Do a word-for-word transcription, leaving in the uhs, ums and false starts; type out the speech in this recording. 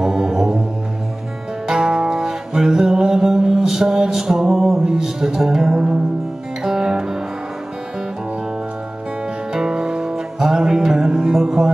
Home with eleven sad stories to tell. I remember quite.